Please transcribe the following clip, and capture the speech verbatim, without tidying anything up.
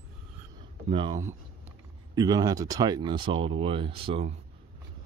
Now, you're gonna have to tighten this all the way, so.